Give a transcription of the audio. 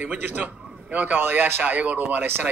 Ma jirto nimanka odayaasha iyagoo dhuumaalaysanaya.